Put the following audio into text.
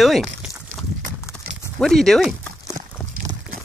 Doing? What are you doing?